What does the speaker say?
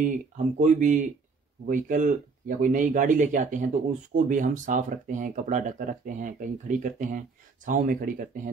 हम कोई भी व्हीकल या कोई नई गाड़ी लेके आते हैं तो उसको भी हम साफ़ रखते हैं, कपड़ा ढककर रखते हैं, कहीं खड़ी करते हैं, छाँव में खड़ी करते हैं।